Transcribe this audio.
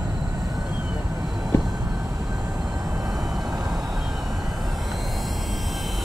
(no speech)